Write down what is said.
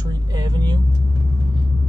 Street Avenue.